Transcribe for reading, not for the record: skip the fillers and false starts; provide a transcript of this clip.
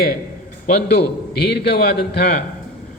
ಒಂದು ದೀರ್ಘವಾದಂತಹ.